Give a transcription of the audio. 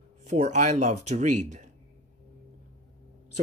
for I Love to Read. So